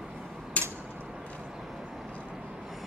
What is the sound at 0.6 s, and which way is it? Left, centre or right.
Mechanisms, left.